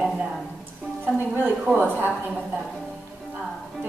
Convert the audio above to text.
And something really cool is happening with them.